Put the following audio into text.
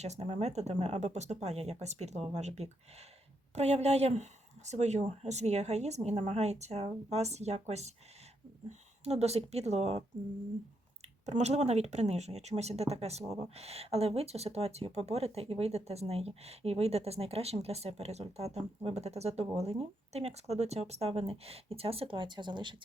Чесними методами або поступає якось підло у ваш бік. Проявляє свій егоїзм і намагається вас якось, ну, досить підло, можливо, навіть принижує, чомусь іде таке слово. Але ви цю ситуацію поборете і вийдете з неї, і вийдете з найкращим для себе результатом. Ви будете задоволені тим, як складуться обставини, і ця ситуація залишиться.